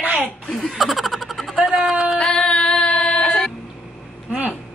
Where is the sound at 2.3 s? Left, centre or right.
Centre.